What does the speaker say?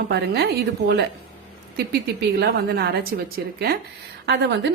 பாருங்க, இது போல திப்பி திப்பிகளாக வந்து நான் அரைச்சி வச்சிருக்கேன். அதை வந்து